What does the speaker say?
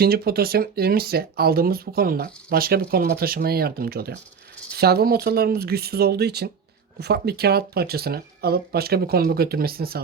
İkinci potansiyometremiz ise aldığımız bu konumdan başka bir konuma taşımaya yardımcı oluyor. Servo motorlarımız güçsüz olduğu için ufak bir kağıt parçasını alıp başka bir konuma götürmesini sağlıyor.